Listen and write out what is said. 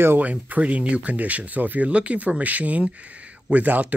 In pretty new condition. So if you're looking for a machine without the